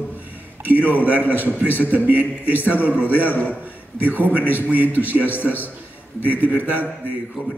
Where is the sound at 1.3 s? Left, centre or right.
Right.